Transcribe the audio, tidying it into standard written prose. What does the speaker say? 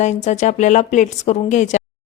इंचाचे आपल्याला प्लेट्स करून घ्यायच्या.